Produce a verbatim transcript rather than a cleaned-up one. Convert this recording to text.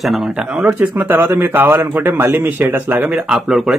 అనమాట. డౌన్లోడ్ చేసుకున్న తర్వాత మీరు కావాలనుకుంటే మళ్ళీ మీ స్టేటస్ లాగా మీరు అప్లోడ్ కూడా.